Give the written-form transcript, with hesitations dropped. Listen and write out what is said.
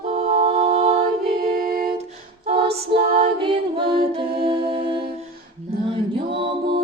Давид, осла він веде, на ньому.